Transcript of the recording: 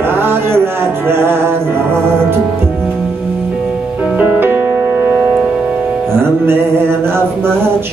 Harder I tried hard to be a man of much.